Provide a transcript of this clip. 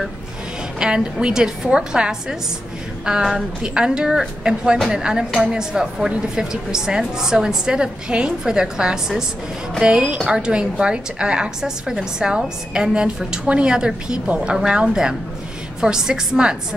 And we did 4 classes. The underemployment and unemployment is about 40 to 50%. So instead of paying for their classes, they are doing body access for themselves and then for 20 other people around them for 6 months.